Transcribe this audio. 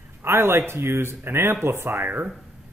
I like to use an amplifier.